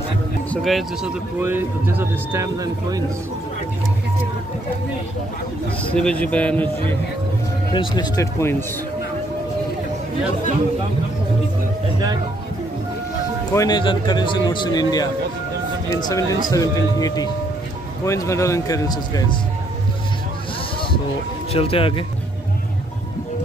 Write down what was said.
So guys, these are the stamps and coins. Shivaji Banerjee, princely state coins. Coinage and currency notes in India in 1717 80. Coins, medal and currencies, guys. So चलते आगे।